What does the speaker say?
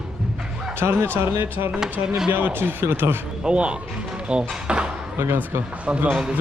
Czarny, czarny, czarny, czarny, biały czy fioletowy? Ała. O, Elegancko.